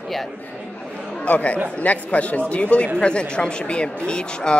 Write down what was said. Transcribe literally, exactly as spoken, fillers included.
Yet. Okay, next question. Do you believe President Trump should be impeached? Uh,